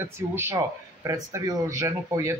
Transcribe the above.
Kad si ušao, predstavio ženu kao jednu